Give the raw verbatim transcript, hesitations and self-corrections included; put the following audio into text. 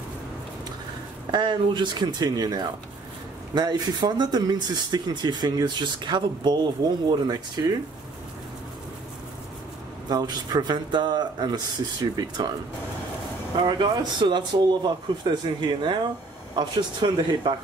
And we'll just continue now. Now, if you find that the mince is sticking to your fingers, just have a bowl of warm water next to you. That'll just prevent that and assist you big time. Alright guys, so that's all of our kuftes in here now. I've just turned the heat back